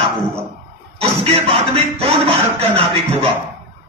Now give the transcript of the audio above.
लागू होगा। उसके बाद में कौन भारत का नागरिक होगा?